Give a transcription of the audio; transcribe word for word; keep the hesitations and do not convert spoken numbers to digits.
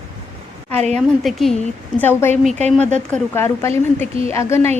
आर्या म्हणते की जाऊबाई, मी काही मदत करू का? रुपाली म्हणते की अगं नाही.